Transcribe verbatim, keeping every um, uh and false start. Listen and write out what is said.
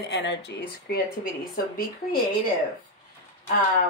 Energies, creativity. So be creative. Uh,